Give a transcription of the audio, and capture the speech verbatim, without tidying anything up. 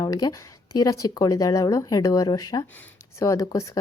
ಅವಳಿಗೆ. ತೀರಾ ಚಿಕ್ಕವಳಿದ್ದಾಳೆ ಅವಳು, ಎರಡೂವರೆ ವರ್ಷ. ಸೊ ಅದಕ್ಕೋಸ್ಕರ.